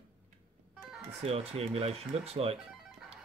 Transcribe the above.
The CRT emulation looks like.